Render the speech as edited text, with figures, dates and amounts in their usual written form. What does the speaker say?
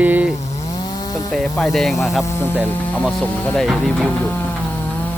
ตั้งแต่ป้ายแดงมาครับ ตั้งแต่เอามาส่งก็ได้รีวิวอยู่